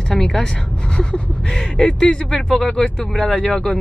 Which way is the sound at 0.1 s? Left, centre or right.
Centre.